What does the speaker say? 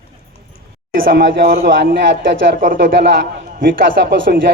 समाजावर जो अन्याय अत्याचार करतो त्याला विकासापासून ज्या.